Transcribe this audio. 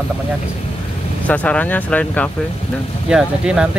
Teman-temannya di sini. Sasarannya selain kafe dan ya, jadi nanti.